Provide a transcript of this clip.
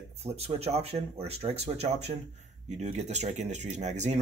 Flip switch option or a strike switch option. You do get the Strike Industries magazine.